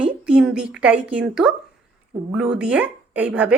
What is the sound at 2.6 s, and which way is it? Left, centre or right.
Speech, centre.